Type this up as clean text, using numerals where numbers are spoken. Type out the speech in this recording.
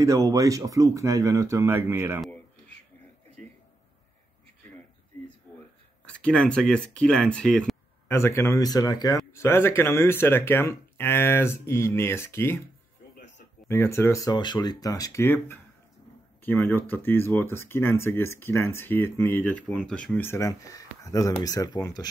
Videóba is a Fluke 45-ön megmérem. És mehet ki. És kiment a 10 volt. Ez 9,97 ezeken a műszereken. Szóval ezeken a műszereken ez így néz ki. Még egyszer összehasonlításképp. Kimegy ott a 10 volt, ez 9,9741 pontos műszeren. Hát ez a műszer pontos.